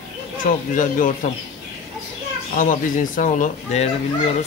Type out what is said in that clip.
Çok güzel bir ortam. Ama biz insanoğlu değerini bilmiyoruz.